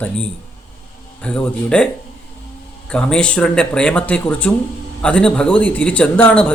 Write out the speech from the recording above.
തനി. ഭഗവതിയുടെ കാമേശ്വരന്റെ പ്രേമത്തെക്കുറിച്ചും അതിന് ഭഗവതി തിരിച്ചെന്താണ്